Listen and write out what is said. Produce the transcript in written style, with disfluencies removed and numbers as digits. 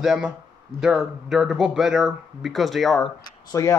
Them, they're both better because they are. So yeah.